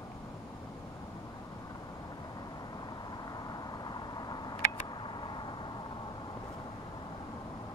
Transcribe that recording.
(no speech)